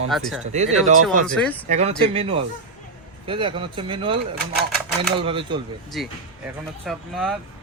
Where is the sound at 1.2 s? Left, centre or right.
Centre.